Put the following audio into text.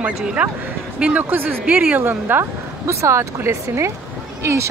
Amacıyla 1901 yılında bu saat kulesini inşa